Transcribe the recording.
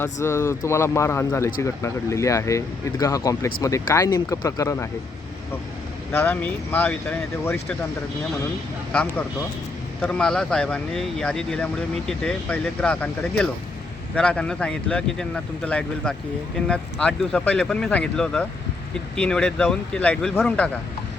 आज तुम्हाला मारहाण झाल्याची घटना घडलेली आहे ईदगाह कॉम्प्लेक्समध्ये. काय नेमकं प्रकरण आहे? हो दादा, मी महावितरण येथे वरिष्ठ तंत्रज्ञ म्हणून काम करतो. तर मला साहेबांनी यादी दिल्यामुळे मी तिथे पहिले ग्राहकांकडे गेलो. ग्राहकांना सांगितलं की त्यांना तुमचं लाईट बिल बाकी आहे. त्यांना 8 दिवसा पहिले पण मी सांगितलं होतं की 3 वेळेस जाऊन की लाईट बिल भरून टाका.